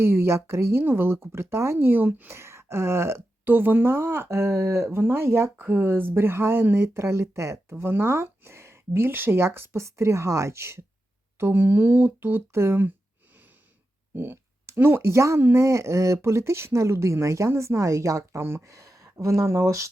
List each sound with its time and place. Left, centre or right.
0.0 s speech: right
2.3 s speech: right
14.2 s speech: right